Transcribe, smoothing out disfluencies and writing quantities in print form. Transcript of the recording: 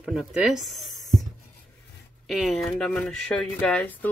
Open up this, and I'm going to show you guys the